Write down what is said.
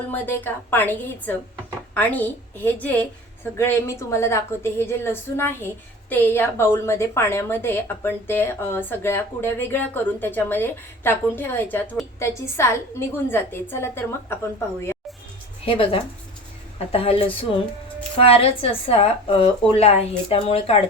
मध्ये का पाणी घ्यायचं आणि हे जे सगळे मी तुम्हाला दाखवते, हे जे लसूण आहे ते या बाउलमध्ये पाण्यामध्ये आपण ते सगळ्या कुड्या वेगळ्या करून त्याच्यामध्ये टाकून ठेवायच्या, थोडी त्याची साल निघून जाते. चला तर मग आपण पाहूया. हे बघा, आता हा लसूण फारच असा ओला आहे, त्यामुळे काढ.